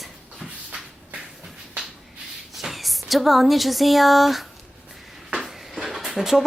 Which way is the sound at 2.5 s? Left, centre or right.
Centre.